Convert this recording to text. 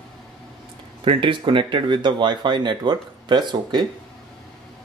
Printer is connected with the Wi-Fi network. Press OK.